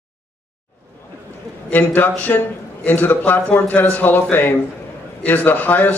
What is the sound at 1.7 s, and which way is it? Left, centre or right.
A man's voice, left.